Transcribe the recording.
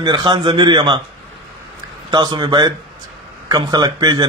ضمیر خان ضمیر یم، تاسو مې باید کم خلک پیژنئ.